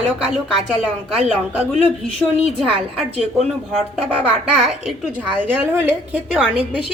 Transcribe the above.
কালো কালো কাঁচা লঙ্কা, লঙ্কাগুলো ভীষণই ঝাল, আর যে কোনো ভর্তা বা বাটা একটু ঝাল ঝাল হলে খেতে অনেক বেশি।